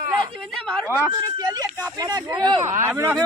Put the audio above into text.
જીવનને મારું જતું રહ્યું, પેલીએ કાપી નાખ્યો. કાપી નાખ્યો.